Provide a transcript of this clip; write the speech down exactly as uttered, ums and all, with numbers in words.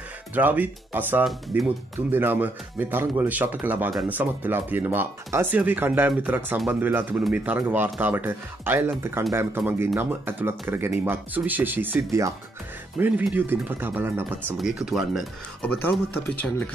ද්‍රාවිඩ්, අසාර්, දිමුත් තුන්දෙනාම මේ තරඟවල ශතක ලබා ගන්න සමත් වෙලා තියෙනවා. ආසියාවේ කණ්ඩායම් විතරක් සම්බන්ධ වෙලා තිබුණු මේ තරඟ වාර්තාවට අයර්ලන්ත කණ්ඩායම තමන්ගේ නම ඇතුළත් කර ගැනීමත් සුවිශේෂී සිද්ධියක්. මෙවැනි වීඩියෝ දිනපතා බලන්න අපත් සමග එකතු වන්න. ඔබ තවමත් අපේ channel එක.